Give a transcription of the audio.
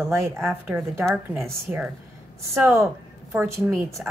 The light after the darkness here. So fortune meets